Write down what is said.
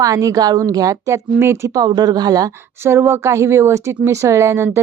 पाणी गाळून घ्या, त्यात मेथी पावडर घाला. सर्व काही व्यवस्थित मिसळल्यानंतर.